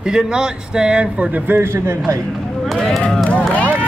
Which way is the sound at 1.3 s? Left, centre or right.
Right.